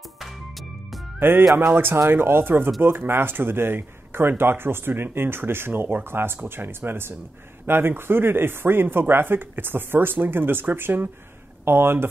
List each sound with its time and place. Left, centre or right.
0.2 s music: centre
1.2 s speech: right